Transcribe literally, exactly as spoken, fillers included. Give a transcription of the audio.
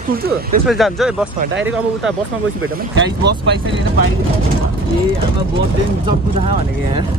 खुल्छु, त्यसपछि जान्छ है बसमा डाइरेक्ट। अब उता बसमा गएपछि भेटौँ है। गाइस, बस पाइसक्यो होइन, पाइ। ए आमा, बस डेन्जर कुदा भनेको यहाँ।